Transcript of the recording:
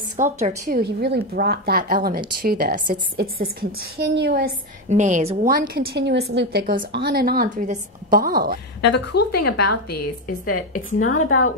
Sculptor, too, he really brought that element to this. It's this continuous maze, one continuous loop that goes on and on through this ball. Now, the cool thing about these is that it's not about